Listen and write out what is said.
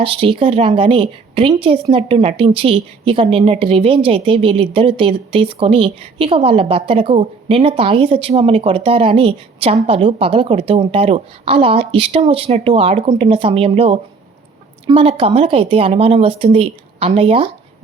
శ్రీకర్ రాగానే డ్రింక్ చేసినట్టు నటించి ఇక నిన్నటి రివెంజ్ అయితే వీళ్ళిద్దరూ తీసుకొని ఇక వాళ్ళ భర్తలకు నిన్న తాగేసి వచ్చి మమ్మల్ని కొడతారా అని చంపలు పగల కొడుతూ ఉంటారు. అలా ఇష్టం వచ్చినట్టు ఆడుకుంటున్న సమయంలో మన కమలకైతే అనుమానం వస్తుంది. అన్నయ్య,